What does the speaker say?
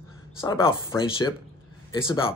It's not about friendship. It's about